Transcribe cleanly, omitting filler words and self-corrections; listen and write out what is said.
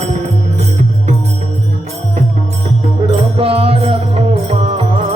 Vithoba Rakhumai.